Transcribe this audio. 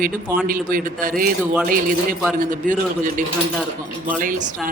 போயிட்டு பாண்டியில் போய் எடுத்தார். இது வளையல். இதுலேயே பாருங்கள், இந்த பீரோல் கொஞ்சம் டிஃப்ரெண்ட்டாக இருக்கும். வளையல் ஸ்டாண்ட்.